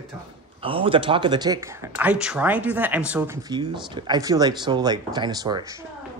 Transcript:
Oh, the talk of the tick. I try to do that. I'm so confused. I feel like so like dinosaurish.